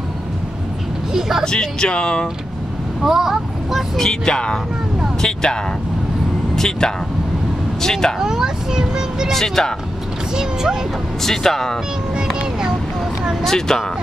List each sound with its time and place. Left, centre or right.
1.4 s speech: centre
3.0 s speech: centre
4.0 s speech: centre
8.2 s speech: centre
9.3 s speech: centre
10.3 s speech: centre
11.2 s speech: centre
13.4 s speech: centre